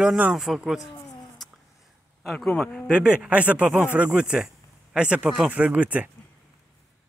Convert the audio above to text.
Eu n-am făcut. Acum, bebe, hai să păpăm frăguțe. Hai să păpăm frăguțe.